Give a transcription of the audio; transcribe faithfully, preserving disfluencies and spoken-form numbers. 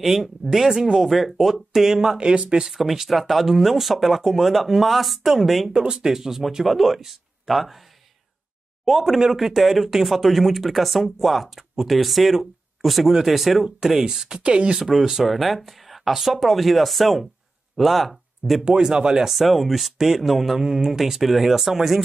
Em desenvolver o tema especificamente tratado, não só pela comanda, mas também pelos textos motivadores, tá? O primeiro critério tem o fator de multiplicação quatro. O terceiro, o segundo e o terceiro, três. O que que é isso, professor, né? A sua prova de redação, lá, depois na avaliação, no espelho, não, não, não tem espelho da redação, mas